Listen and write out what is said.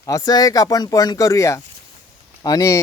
असं एक आपण पण करूया आणि.